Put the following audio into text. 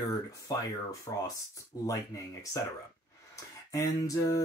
Fire, frost, lightning, etc. And